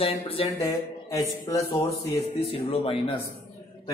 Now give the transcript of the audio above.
Present है H plus और CH3COO minus. तो।